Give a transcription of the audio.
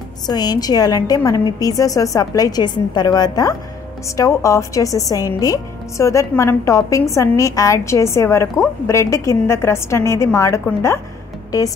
So ఏం చేయాలంటే మనం ఈ pizza sauce apply చేసిన తర్వాత స్టవ్ ఆఫ్ చేసేసేయండి. సో that మనం టాపింగ్స్ అన్నీ యాడ్ చేసే వరకు బ్రెడ్ కింద క్రస్ట్ అనేది మాడకుండా టేస్ట్.